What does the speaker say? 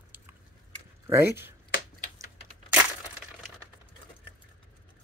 Right?